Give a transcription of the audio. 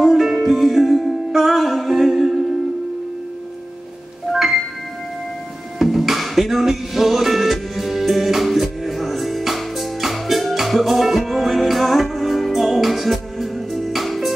Only be who I am. Ain't no need for you to get their mind. We're all growing up all the time.